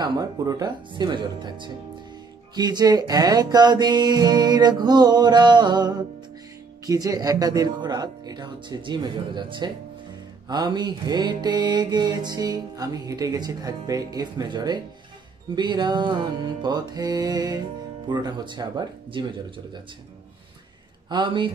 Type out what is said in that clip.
আমার পুরোটা সি মেজরে থাকছে। কি যে একা দীর্ঘ রাত, কি যে একা দীর্ঘ রাত, এটা হচ্ছে জি মেজরে যাচ্ছে। আমি হেঁটে গেছি, আমি হেঁটে গেছি থাকবে এফ মেজরে, বিরান পথে, পুরোটা হচ্ছে আবার জি মেজরে চলে যাচ্ছে। আমি